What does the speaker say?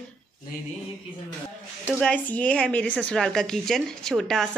नहीं, ये किचन। तो गाइस ये है मेरे ससुराल का किचन, छोटा सा।